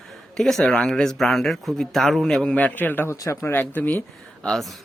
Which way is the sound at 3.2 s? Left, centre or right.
Left.